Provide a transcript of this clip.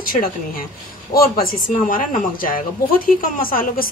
छिड़कनी है और बस इसमें हमारा नमक जाएगा। बहुत ही कम मसालों के।